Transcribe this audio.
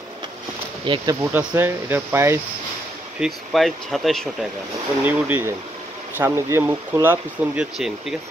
এই একটা বুট আছে, এটার price fixed price 2700 টাকা। একদম নিউ ডিজাইন, সামনে দিয়ে মুখ খোলা, পিছন দিয়ে চেন, ঠিক আছে।